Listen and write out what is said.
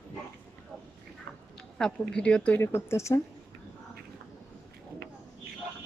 আপু ভিডিও তৈরি করতেছে।